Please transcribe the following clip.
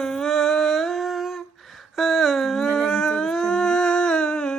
ನಮ್ನೆಲ್ಲ ಹೆಂಗ್ ತೋರಿಸ್ತಾನೆ.